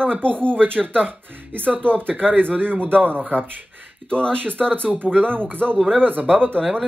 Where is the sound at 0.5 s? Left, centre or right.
Right.